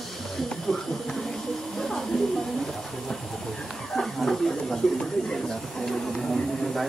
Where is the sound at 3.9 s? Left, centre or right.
Centre.